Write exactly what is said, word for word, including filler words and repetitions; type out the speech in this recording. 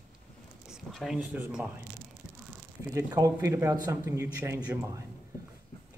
Changed his mind. If you get cold feet about something, you change your mind.